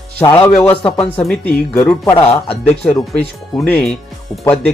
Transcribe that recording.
शाळा व्यवस्थापन समिती गरुडपाडा अध्यक्ष रुपेश खुने, उपाध्यक्ष.